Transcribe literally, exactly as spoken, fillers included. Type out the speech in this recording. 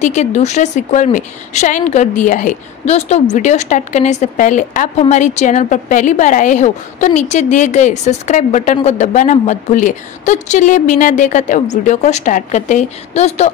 के दूसरे सीक्वल में साइन कर दिया है। दोस्तों, वीडियो स्टार्ट करने से पहले आप हमारी चैनल पर पहली बार आए हो तो नीचे दिए गए सब्सक्राइब बटन को दबाना मत भूलिए। तो चलिए बिना देर करते वीडियो को स्टार्ट करते हैं। दोस्तों।